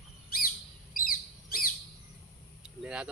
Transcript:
मेरा तो।